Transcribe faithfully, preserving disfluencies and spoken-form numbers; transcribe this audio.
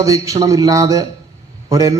വീക്ഷണമില്ലാതെ ഒരു.